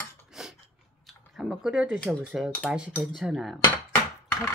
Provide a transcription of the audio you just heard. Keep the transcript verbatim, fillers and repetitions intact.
한번 끓여 드셔보세요. 맛이 괜찮아요.